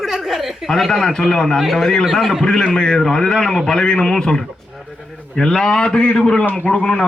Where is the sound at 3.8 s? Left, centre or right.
Left.